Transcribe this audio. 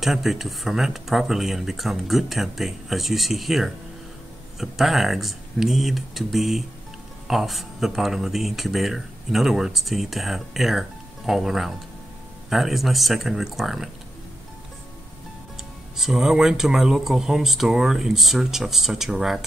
Tempeh to ferment properly and become good tempeh, as you see here, the bags need to be off the bottom of the incubator. In other words, they need to have air all around. That is my second requirement. So I went to my local home store in search of such a rack.